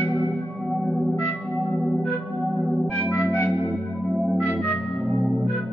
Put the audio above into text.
(no speech)